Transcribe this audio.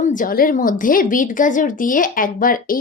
জলের মধ্যে বিট গাজর দিয়ে একবার এই।